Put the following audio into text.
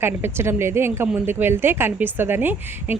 కనిపించడం లేదు. ఇంకా ముందుకు వెళ్తే కనిపిస్తుందని.